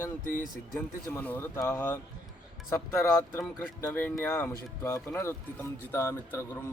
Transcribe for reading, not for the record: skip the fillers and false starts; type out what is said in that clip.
ಸಿದ್ಧ್ಯಂತಿ ಚ ಮನೋರಥಾಃ. ಸಪ್ತರಾತ್ರಂ ಕೃಷ್ಣವೇಣ್ಯಾಮುಷಿತ್ವಾ ಪುನರುತ್ಥಿತಂ ಜಿತಾಮಿತ್ರಗುರುಂ.